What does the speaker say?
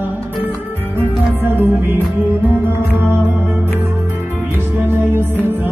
În fața lumii cununați, tu ești a mea, eu sunt.